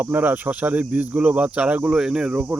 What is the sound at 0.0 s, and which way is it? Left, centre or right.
Speech, right.